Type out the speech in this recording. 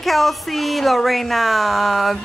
Kelsey, Lorena.